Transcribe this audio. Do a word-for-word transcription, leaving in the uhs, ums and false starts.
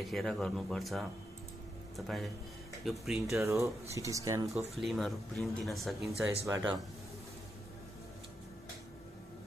लेखेर गर्नुपर्छ। तपाईले यो प्रिन्टर हो, सिटी स्क्यानको फिल्महरू प्रिन्ट दिन सकिन्छ यसबाट।